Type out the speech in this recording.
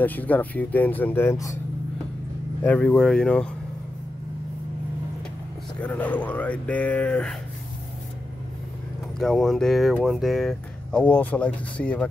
Yeah, she's got a few dents and dents everywhere, you know. It's got another one right there. Got one there, one there. I would also like to see if I